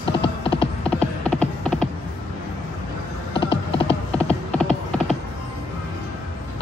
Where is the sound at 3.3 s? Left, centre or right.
Centre.